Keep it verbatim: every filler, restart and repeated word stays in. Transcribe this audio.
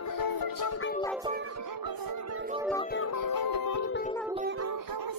Em đã có bao nhiêu mà em đã có bao lâu để anh không.